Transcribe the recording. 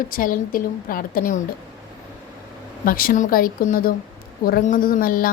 ചലനത്തിലും പ്രാർത്ഥനയുണ്ട്. ഭക്ഷണം കഴിക്കുന്നതും ഉറങ്ങുന്നതുമെല്ലാം.